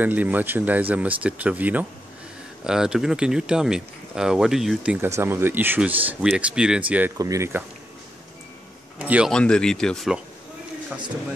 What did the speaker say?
Friendly merchandiser, Mr. Trevino. Trevino, can you tell me, what do you think are some of the issues we experience here at Communica? Here on the retail floor? Customer.